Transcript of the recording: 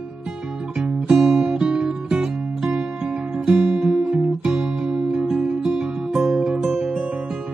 (no speech)